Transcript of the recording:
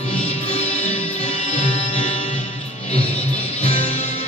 (no speech)